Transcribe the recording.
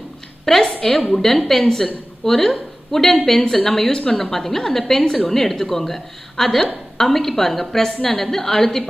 Press a wooden pencil. ஒரு உடன் pencil நம்ம யூஸ் பண்ணுறோம் பார்த்தீங்களா, அந்த பென்சில் ஒன்று எடுத்துக்கோங்க. அதை அமுக்கி பாருங்க. ப்ரெஸ்னா அழுத்தி.